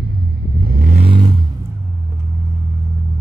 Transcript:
(no speech)